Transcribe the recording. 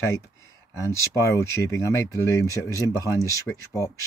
Tape and spiral tubing. I made the loom so it was in behind the switch box.